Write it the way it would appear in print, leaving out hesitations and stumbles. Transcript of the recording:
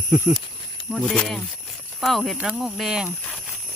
มดแดง เป้าเห็ดระโงกแดง